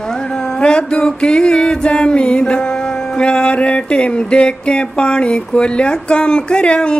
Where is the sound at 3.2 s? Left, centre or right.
Left.